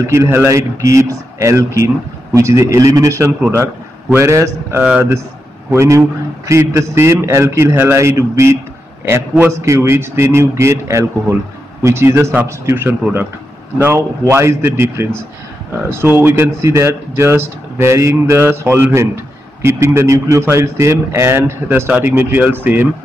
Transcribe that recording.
Alkyl halide gives alkene, which is the elimination product, whereas when you treat the same alkyl halide with aqueous KOH, then you get alcohol, which is a substitution product. Now why is the difference? So we can see that just varying the solvent, keeping the nucleophile same and the starting material same.